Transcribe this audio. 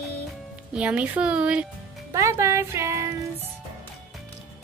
Yummy food. Bye bye, friends.